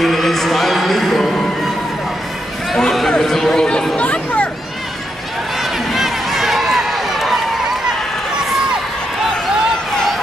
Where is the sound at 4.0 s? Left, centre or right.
Centre.